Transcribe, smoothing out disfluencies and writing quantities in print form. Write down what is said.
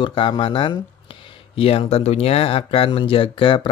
Keamanan yang tentunya akan menjaga.